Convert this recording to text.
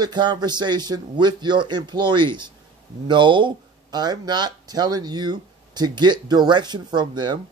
The conversation with your employees. No, I'm not telling you to get direction from them.